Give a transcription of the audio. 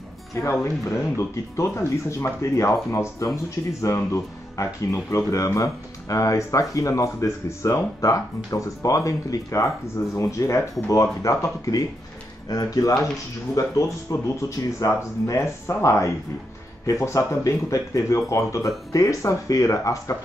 Legal, lembrando que toda a lista de material que nós estamos utilizando aqui no programa está aqui na nossa descrição, tá? Então vocês podem clicar, que vocês vão direto pro blog da Topcry, que lá a gente divulga todos os produtos utilizados nessa live. Reforçar também que o Tech TV ocorre toda terça-feira às